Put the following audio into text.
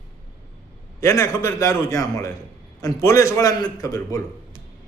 એને ખબર દારૂ ક્યાં મળે છે અને પોલીસવાળાને નથી ખબર. બોલો.